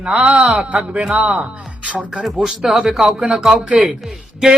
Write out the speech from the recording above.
না, থাকবে না। সরকারে বসতে হবে কাউকে না কাউকে। কে?